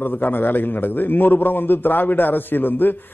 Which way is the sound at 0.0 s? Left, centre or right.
Left.